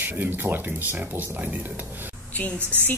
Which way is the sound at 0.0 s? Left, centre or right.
Right.